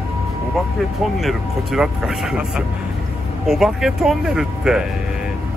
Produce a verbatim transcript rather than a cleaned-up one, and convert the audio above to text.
お化けトンネルこちらって書いてあるんですよ。お化けトンネルって。